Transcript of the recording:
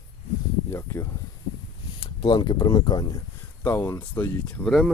Як його? Планки примикання. Та вон стоїть время.